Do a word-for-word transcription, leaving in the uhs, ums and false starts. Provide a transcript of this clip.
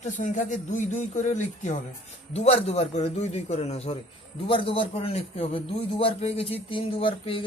একটা সংখ্যাকে দুই দুই করে লিখতে হবে, দুবার দুবার করে, দুই দুই করে না, সরি, দুবার দুবার করে লিখতে হবে। দুই দুবার পেয়ে গেছি, তিন দুবার পেয়ে।